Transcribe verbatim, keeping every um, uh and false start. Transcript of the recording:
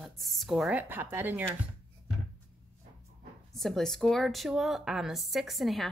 Let's score it. Pop that in your Simply Score tool on the six and a half.